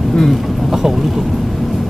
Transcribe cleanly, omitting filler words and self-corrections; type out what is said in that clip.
A ho lutuk.